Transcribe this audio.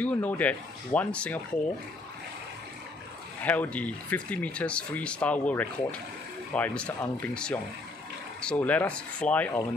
You know that One Singapore held the 50 meters freestyle world record by Mr. Ang Peng Siong. So let us fly our